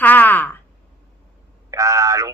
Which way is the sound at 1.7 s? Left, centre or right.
Right.